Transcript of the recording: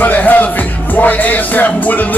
For the hell of it, Roy A. Sample with a little.